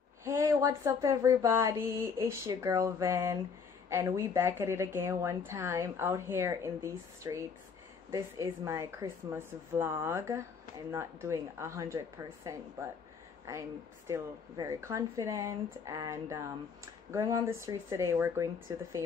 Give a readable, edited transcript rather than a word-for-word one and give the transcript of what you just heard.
Hey, what's up everybody? It's your girl Venn, and we back at it again one time out here in these streets. This is my Christmas vlog. I'm not doing 100%, but I'm still very confident. And going on the streets today, we're going to the